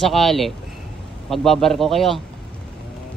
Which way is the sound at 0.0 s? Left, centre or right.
Centre.